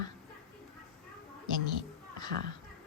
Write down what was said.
อย่างนี้ค่ะ